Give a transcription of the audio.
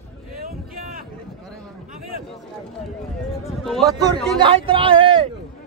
Mathur king आहे तर आहे.